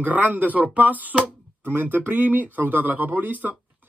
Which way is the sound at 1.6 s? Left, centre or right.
Right.